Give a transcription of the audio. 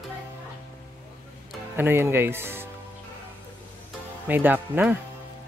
Ano yan guys? May Daphne.